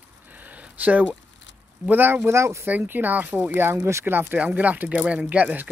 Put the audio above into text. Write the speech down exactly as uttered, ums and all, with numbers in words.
So without without thinking, I thought, yeah, I'm just gonna have to I'm gonna have to go in and get this guy.